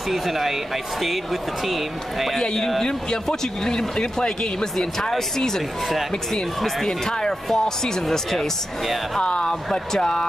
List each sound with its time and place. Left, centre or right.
0.1 s speech: centre
2.4 s speech: left
6.3 s speech: centre
9.2 s speech: left
9.9 s speech: centre